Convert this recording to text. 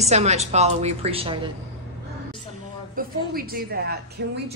So much, Paula. We appreciate it. Before we do that, can we